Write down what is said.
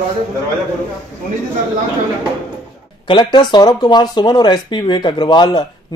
Collector Saurabh Kumar Suman और SP विवेक अग्रवाल।